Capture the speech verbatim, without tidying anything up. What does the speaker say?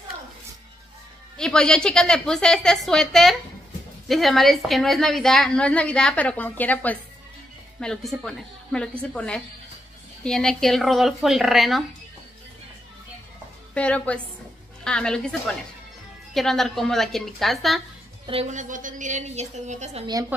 Y pues yo, chicas, me puse este suéter. Dice Maris que no es Navidad, no es Navidad, pero como quiera, pues me lo quise poner, me lo quise poner. Tiene aquí el Rodolfo el Reno. Pero pues, ah, me lo quise poner. Quiero andar cómoda aquí en mi casa. Traigo unas botas, miren, y estas botas también, pues.